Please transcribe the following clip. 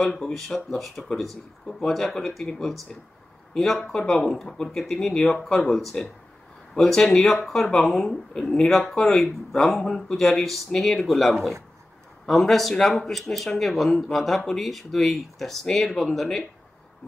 ভবিষ্যৎ নষ্ট করেছি। খুব মজা করে তিনি বলছেন, নিরক্ষর বামুন, ঠাকুরকে তিনি নিরক্ষর বলছেন, বলছেন নিরক্ষর বামুন, নিরক্ষর ওই ব্রাহ্মণ পূজারীর স্নেহের গোলাম হয়ে আমরা শ্রীরামকৃষ্ণের সঙ্গে বাঁধা পড়ি শুধু এই তার স্নেহের বন্ধনে।